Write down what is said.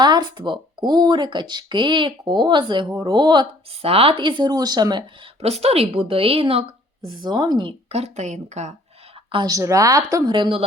Кури, качки, кози, город, сад із грушами, просторий будинок, ззовні картинка. Аж раптом гримнула.